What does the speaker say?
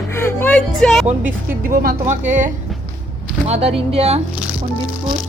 কোন বিস্কিট দিব মা তোমাকে? মাদার ইন্ডিয়া কোন বিস্কুট?